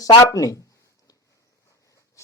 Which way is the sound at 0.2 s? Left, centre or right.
Left.